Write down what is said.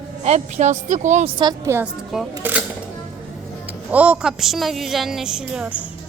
Evet, plastik oğlum, sert plastik o. O kapışma güzelleşiliyor.